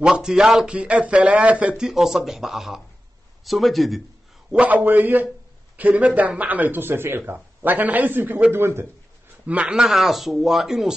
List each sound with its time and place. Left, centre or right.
0.0 s speech: centre
4.5 s speech: centre
9.5 s speech: centre